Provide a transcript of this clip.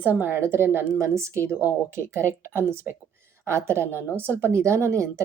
ಮಾಡಿದ್ರೆ ನನ್ನ ಮನಸ್ಸಿಗೆ ಇದು ಓಕೆ ಕರೆಕ್ಟ್ ಅನ್ನಿಸ್ಬೇಕು. ಆ ಥರ ನಾನು ಸ್ವಲ್ಪ ನಿಧಾನನೇ ಅಂತ.